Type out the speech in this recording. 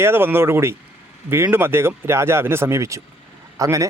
വന്നതോടുകൂടി വീണ്ടും അദ്ദേഹം രാജാവിനെ സമീപിച്ചു. അങ്ങനെ.